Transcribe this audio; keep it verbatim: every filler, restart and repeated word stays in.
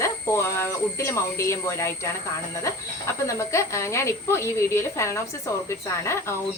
വുഡിൽ mount ചെയ്യുമ്പോഴായിട്ടാണ് കാണുന്നത്. അപ്പം നമുക്ക് ഞാനിപ്പോൾ ഈ വീഡിയോയിൽ ഫെലനോപ്സിസ് ഓർക്കിഡ്സ് ആണ്.